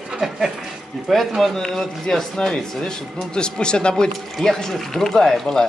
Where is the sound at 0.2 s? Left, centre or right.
Centre.